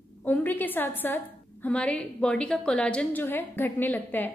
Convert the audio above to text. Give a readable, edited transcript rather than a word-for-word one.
उम्र के साथ साथ हमारे बॉडी का कोलाजन जो है घटने लगता है।